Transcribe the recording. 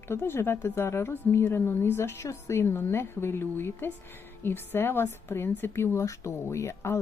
Тобто ви живете зараз розмірено, ні за що сильно не хвилюєтесь, і все вас, в принципі, влаштовує.